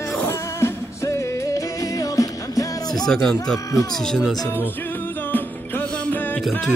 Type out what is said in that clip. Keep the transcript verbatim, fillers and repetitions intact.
C'est ça quand t'as plus d'oxygène dans le cerveau. Et quand tu